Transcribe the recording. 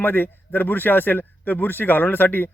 मध्ये जर बुरशी असेल तर बुरशी घालवण्यासाठी.